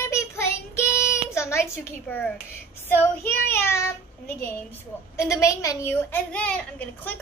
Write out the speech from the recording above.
Gonna be playing games on Night Zookeeper. So here I am in the games, well, in the main menu, and then I'm gonna click